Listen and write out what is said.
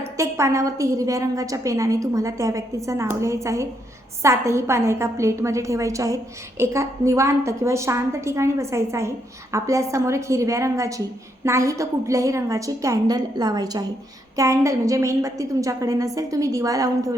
प्रत्येक पानावरती हिरव्या रंगाच्या पेनाने तुम्हाला त्या व्यक्तीचं नाव लिहायचं आहे. सातही पानं एका प्लेटमध्ये ठेवायची आहेत. एका निवांत किंवा शांत ठिकाणी बसायचं आहे. आपल्यासमोर एक हिरव्या रंगाची नाही तर कुठल्याही रंगाची कॅन्डल लावायची आहे. कॅन्डल म्हणजे मेणबत्ती तुमच्याकडे नसेल, तुम्ही दिवा लावून ठेवला.